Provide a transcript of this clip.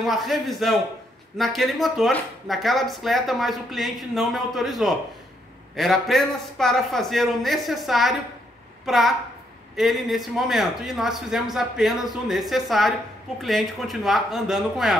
Uma revisão naquele motor, naquela bicicleta, mas o cliente não me autorizou. Era apenas para fazer o necessário para ele nesse momento. E nós fizemos apenas o necessário para o cliente continuar andando com ela.